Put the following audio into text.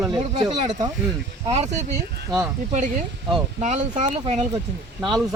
మూడు ప్రశ్నలు అడుగుతాం. ఆర్సీబీ ఇప్పటికి 4 సార్లు ఫైనల్కి వచ్చింది. 4.